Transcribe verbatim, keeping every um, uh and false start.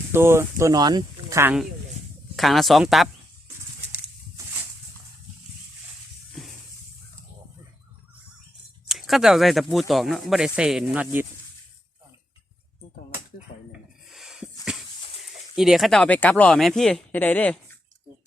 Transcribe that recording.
ตัวตัวหนอนขาง ขางละสองตับ เขาเจ้าใส่ตะปูตอกเนาะบ่ได้ใส่น็อตยึด ต้องนับคือข่อยเนี่ย อีเดียเขาจะเอาไปกลับล้อไหมพี่เฮ็ดได้เด้